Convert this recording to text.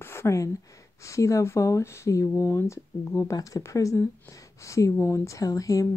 Friend. Sheila vows she won't go back to prison. She won't tell him.